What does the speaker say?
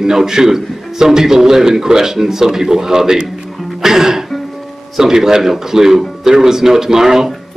No truth. Some people live in question, some people how they... Some people have no clue. There was no tomorrow.